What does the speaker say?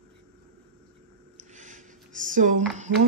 So